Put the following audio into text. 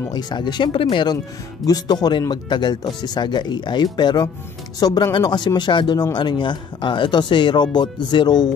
Mo kay Saga? Syempre meron, gusto ko rin magtagal to si Saga AI, pero sobrang ano kasi masyado nung ano niya, ito si Robot 0.